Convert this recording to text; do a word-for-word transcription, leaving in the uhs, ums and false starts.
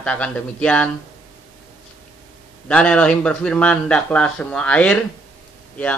Mengatakan demikian. Dan Elohim berfirman, hendaklah semua air yang